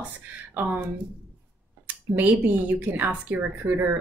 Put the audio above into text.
Maybe you can ask your recruiter,